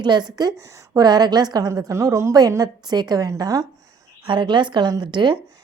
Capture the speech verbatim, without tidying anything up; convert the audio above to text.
கிளாஸுக்கு ஒரு அரை கிளாஸ் கலந்துக்கணும். ரொம்ப எண்ணெய் சேர்க்க வேண்டாம். அரை கிளாஸ் கலந்துட்டு.